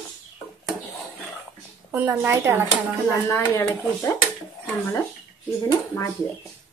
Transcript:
ഒന്ന് നന്നായിട്ട് ഇളക്കണം. നന്നായി ഇളക്കിയിട്ട് നമ്മൾ ഇതിനെ മാറ്റി വെക്കാം.